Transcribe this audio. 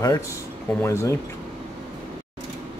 Hz, como um exemplo.